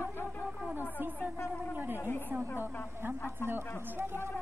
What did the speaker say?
高校の吹奏楽部による演奏と単発の打ち上げ花。